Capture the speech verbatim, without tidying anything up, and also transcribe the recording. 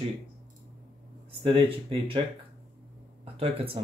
Sledeći paycheck, a to je kad sam.